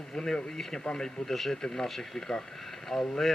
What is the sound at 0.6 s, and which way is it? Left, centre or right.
Speech, centre.